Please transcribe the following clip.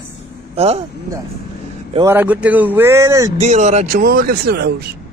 ها؟ لا. ايوا راه قلت لكم قبيلة ديروا، راه نتوما ما كتسمعوش.